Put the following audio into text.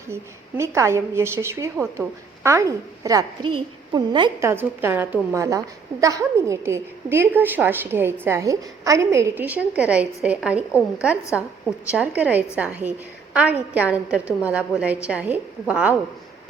मी कायम यशस्वी होतो. आणि रात्री पुन्हा एकदा झोपताना तुम्हाला 10 मिनिटे दीर्घ श्वास घ्यायचा आहे आणि मेडिटेशन करायचं आहे आणि ओंकारचा उच्चार करायचा आहे. आणि त्यानंतर तुम्हाला बोलायचे आहे, वाव.